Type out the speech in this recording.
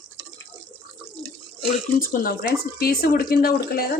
ఉడికించుకుందాం friends. పీసు ఉడికిందా ఉడకలేదా?